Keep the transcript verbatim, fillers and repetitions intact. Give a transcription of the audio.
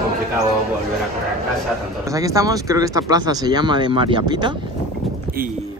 Complicado volver a correr en casa, tanto. Pues aquí estamos, creo que esta plaza se llama de María Pita y